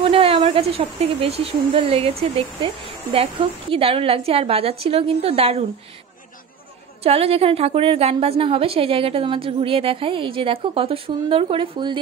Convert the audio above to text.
মনে হয় আমার কাছে সব থেকে বেশি সুন্দর লেগেছে দেখতে। দেখো কি দারুণ লাগছে, আর বাজাচ্ছিল কিন্তু দারুণ। চলো যেখানে ঠাকুরের গান বাজনা হবে সেই জায়গাটা তোমাদের ঘুরিয়ে দেখাই। এই যে দেখো কত সুন্দর করে ফুল দিয়ে।